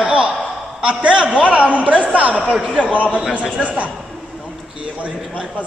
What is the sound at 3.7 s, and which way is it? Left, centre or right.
Speech, right.